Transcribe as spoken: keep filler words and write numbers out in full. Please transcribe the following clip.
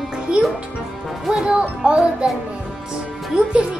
Cute little ornaments. You can